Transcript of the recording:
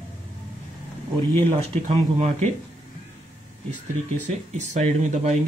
और ये इलास्टिक हम घुमा के इस तरीके से इस साइड में दबाएंगे।